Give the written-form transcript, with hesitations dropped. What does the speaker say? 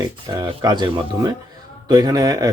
কাজের মাধ্যমে। তো এখানে।